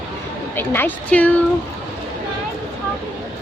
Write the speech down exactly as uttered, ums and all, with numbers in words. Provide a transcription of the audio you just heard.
Nice to.